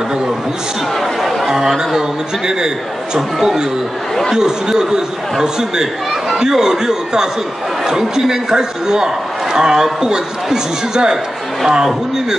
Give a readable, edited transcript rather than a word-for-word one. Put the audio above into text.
那个服饰啊，那个我们今天呢，总共有66对，是表示呢六六大顺。从今天开始的话，啊，不管不只是在婚姻的。